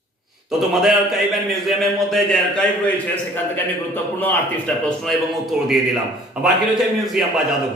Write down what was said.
তো তোমাদের archive and মিউজিয়ামের মধ্যে যে আর্কাইভ রয়েছে সেখান থেকে আমি গুরুত্বপূর্ণ 38টা প্রশ্ন এবং উত্তর দিয়ে দিলাম। বাকি রয়েছে মিউজিয়াম বা জাদুঘর।